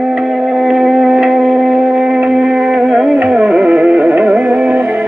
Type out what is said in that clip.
(no speech)